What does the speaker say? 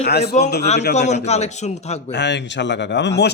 এবং uncommon collection থাকবে। হ্যাঁ ইনশাল্লাহ কাকা, আমি।